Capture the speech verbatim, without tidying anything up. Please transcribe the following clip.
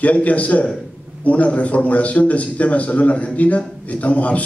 Que hay que hacer una reformulación del sistema de salud en la Argentina, estamos absolutamente.